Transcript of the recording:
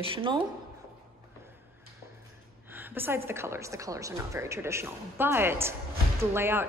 Traditional. Besides the colors are not very traditional, but the layout